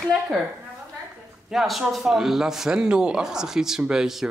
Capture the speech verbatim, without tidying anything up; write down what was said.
Lekker. Ja, wat ruikt het? Ja, een soort van... Lavendelachtig iets een beetje.